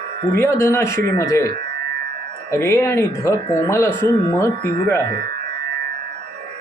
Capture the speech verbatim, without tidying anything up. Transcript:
पुरिया धनाश्रीमध्ये रे आणि ध कोमल असून म तीव्र आहे.